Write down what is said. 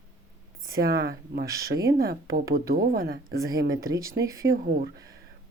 Ця машина побудована з геометричних фігур.